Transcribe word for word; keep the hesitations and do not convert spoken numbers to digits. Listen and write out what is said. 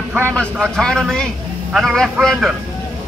Promised autonomy and a referendum.